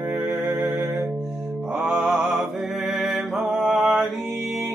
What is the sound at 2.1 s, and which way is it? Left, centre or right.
Mantra, centre.